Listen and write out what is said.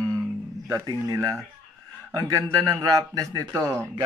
dating nila. Ang ganda ng roughness nito.